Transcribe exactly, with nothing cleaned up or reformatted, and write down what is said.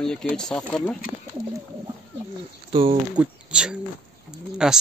ये केज साफ़ कर लूँ। तो कुछ।